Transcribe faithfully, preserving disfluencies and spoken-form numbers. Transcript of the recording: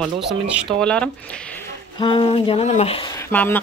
O'zimni idish tovoqlarim. Ha, yana nima? Mana.